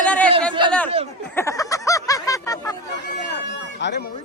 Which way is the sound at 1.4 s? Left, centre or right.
Centre.